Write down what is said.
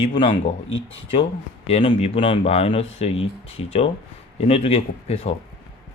미분한 거 2t죠. 얘는 미분하면 마이너스 2t죠. 얘네 두 개 곱해서.